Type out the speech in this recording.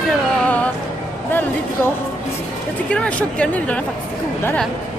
Det var väldigt gott. Jag tycker de här tjockare nudlarna är faktiskt godare.